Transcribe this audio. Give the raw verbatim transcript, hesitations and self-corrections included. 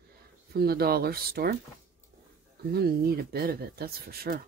from the dollar store. I'm gonna need a bit of it, that's for sure.